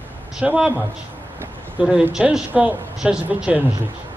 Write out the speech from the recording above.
Przełamać, które ciężko przezwyciężyć.